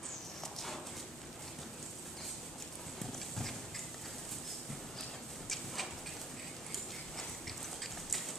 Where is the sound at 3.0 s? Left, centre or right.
Centre.